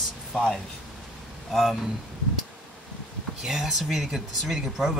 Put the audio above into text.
5. Yeah, that's a really good promo.